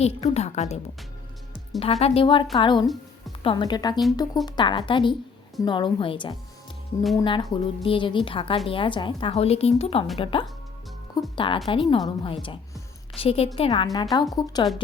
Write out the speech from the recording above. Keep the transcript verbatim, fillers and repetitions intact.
একটু ঢাকা দেব। ঢাকা দেওয়ার কারণ টমেটোটা কিন্তু খুব তাড়াতাড়ি নরম হয়ে যায়। নুন আর হলুদ দিয়ে যদি ঢাকা দেওয়া যায় তাহলে কিন্তু টমেটোটা খুব তাড়াতাড়ি নরম হয়ে যায়, সেক্ষেত্রে রান্নাটাও খুব চটজলদি।